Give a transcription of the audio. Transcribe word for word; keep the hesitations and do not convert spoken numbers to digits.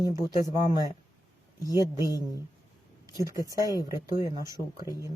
Бути з вами єдині. Тільки це і врятує нашу Україну.